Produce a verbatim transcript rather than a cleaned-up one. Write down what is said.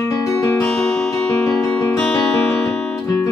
(no speech)